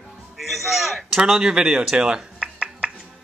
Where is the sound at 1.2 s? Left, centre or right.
Centre.